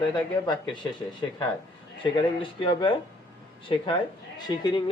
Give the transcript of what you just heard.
থাকে? বাক্যের শেষে। শেখায়, শেখার ইংলিশ কি হবে? শেখায়। শিখির ইংলিশ।